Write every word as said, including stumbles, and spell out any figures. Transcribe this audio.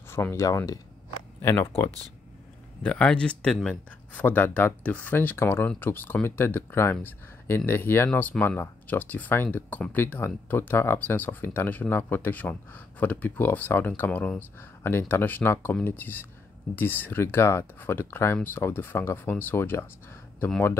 From Yaoundé. End of quote. The I G statement furthered that the French Cameroon troops committed the crimes in a heinous manner, justifying the complete and total absence of international protection for the people of southern Cameroon and the international community's disregard for the crimes of the Francophone soldiers, the murder.